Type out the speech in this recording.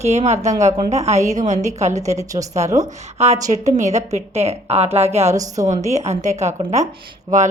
ఏం అర్థం కాకుండా 5 మంది కళ్ళు తెరిచి చూస్తారు. ఆ చెట్టు మీద పిట్టే అట్లాగే అరుస్తూ ఉంది. అంతేకాకుండా వాళ్ళు.